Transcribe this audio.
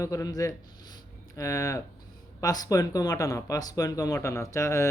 করেন যে 5 পয়েন্ট কম 8 আনা, 5 পয়েন্ট কম 8 আনা,